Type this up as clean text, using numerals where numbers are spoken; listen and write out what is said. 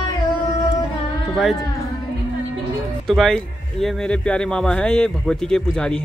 तो गाइस ये मेरे प्यारे मामा हैं, ये भगवती के पुजारी हैं।